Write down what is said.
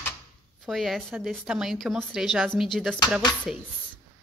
Foi essa desse tamanho que eu mostrei já as medidas pra vocês.